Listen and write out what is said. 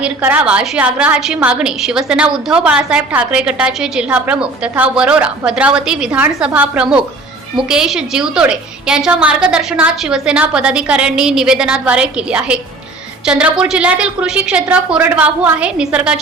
करावा अशी आग्रहाची मागणी शिवसेना उद्धव बाळासाहेब ठाकरे गटाचे जिल्हा प्रमुख तथा वरोरा भद्रावती विधानसभा प्रमुख मुकेश जीवतोडे यांच्या मार्गदर्शनात शिवसेना पदाधिकाऱ्यांनी निवेदनाद्वारे केली आहे. चंद्रपूर जिल्ह्यातील कृषी क्षेत्र कोरडवाहू आहे. निसर्गाच्या